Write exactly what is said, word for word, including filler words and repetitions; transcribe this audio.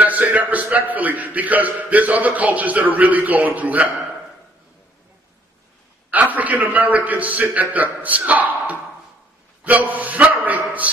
I say that respectfully because there's other cultures that are really going through hell. African Americans sit at the top, the very